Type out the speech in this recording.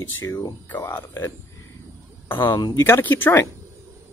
To go out of it. You got to keep trying.